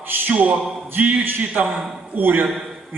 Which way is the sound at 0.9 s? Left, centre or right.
Right.